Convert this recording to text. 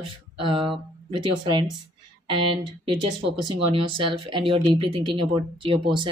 With your friends, and you're just focusing on yourself and you're deeply thinking about your person.